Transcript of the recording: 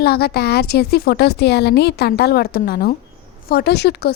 లాగా తయారు చేసి ఫొటోస్ తీయాలని తంటాలు పడుతున్నాను. ఫోటోషూట్ కోసం.